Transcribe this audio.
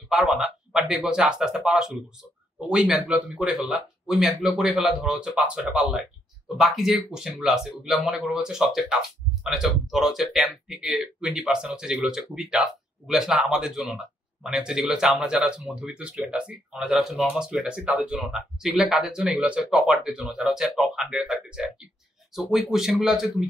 পারবা না, বাট দেখবো হচ্ছে আস্তে আস্তে পারা শুরু করছো। তো ওই ম্যাথগুলো তুমি করে ফেললা, ওই ম্যাথগুলো করে ফেলা ধরো হচ্ছে 5-6টা পারলা আর কি। তো বাকি যে কোশ্চেন গুলো আছে ওগুলো মনে করবো হচ্ছে সবচেয়ে টাফ, মানে হচ্ছে ধরো হচ্ছে 10 থেকে 20% হচ্ছে যেগুলো হচ্ছে খুবই টাফ, ওগুলো আসলে আমাদের জন্য না, মানে হচ্ছে যেগুলো হচ্ছে আমরা যারা হচ্ছে মধ্যবিত্ত স্টুডেন্ট আছি, আমরা যারা হচ্ছে নর্মাল স্টুডেন্ট আছি তাদের জন্য না। তো এগুলো কাদের জন্য? এগুলো হচ্ছে টপারদের জন্য, যারা হচ্ছে টপ 100 থাকতে চায় আর কি। সো ওই কোশ্চেন গুলো হচ্ছে তুমি